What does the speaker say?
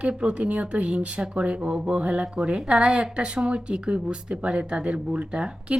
প্রতিনিয়ত হিংসা করে ও অবহেলা করে, তারাই একটা সময় ঠিকই বুঝতে পারে তাদের ভুলটা।